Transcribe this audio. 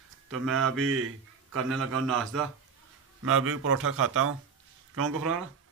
तो मैं अभी करने लगा हूँ नाश्ता। मैं अभी परोठा खाता हूँ। क्यों गुफरान?